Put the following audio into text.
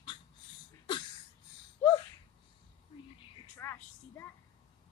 Trash, see that?